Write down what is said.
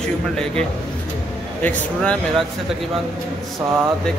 Achievement लेके। एक student है मेरा जिसने तकरीबन 7 एक।